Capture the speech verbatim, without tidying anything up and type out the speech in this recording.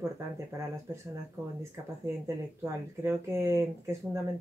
Importante para las personas con discapacidad intelectual. Creo que, que es fundamental.